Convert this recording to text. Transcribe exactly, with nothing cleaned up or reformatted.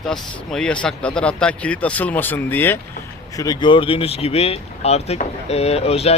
Asmayı yasakladılar. Hatta kilit asılmasın diye şurada gördüğünüz gibi artık e, özel.